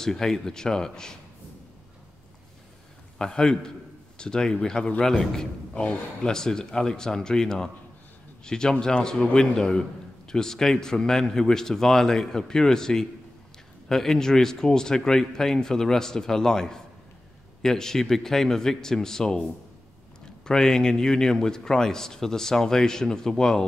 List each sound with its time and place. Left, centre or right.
0.0 s a man's voice: centre
3.2 s a man's voice: centre
20.4 s a man's voice: centre